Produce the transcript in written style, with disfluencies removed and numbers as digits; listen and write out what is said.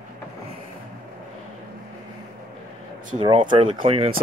So they're all fairly clean inside.